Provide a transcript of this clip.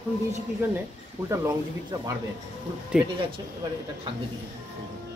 এখন দিয়েছি কি জন্যে, ফুলটা লংজিভিটিটা বাড়বে, ফুল ফেটে যাচ্ছে, এবারে এটা থাকবে কিছু।